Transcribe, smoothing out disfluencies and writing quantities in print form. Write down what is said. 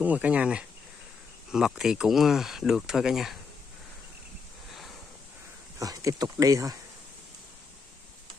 Đúng rồi cả nhà nè. Mật thì cũng được thôi cả nhà. Rồi, tiếp tục đi thôi.